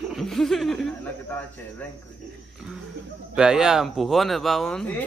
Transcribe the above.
Es lo que estaba chelenco. Pero ahí a empujones va uno. Sí.